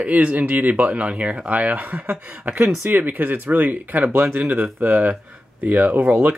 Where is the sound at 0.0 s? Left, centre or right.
Right.